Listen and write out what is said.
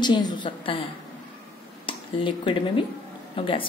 Change हो सकता है, लिक्विड में भी और गैस।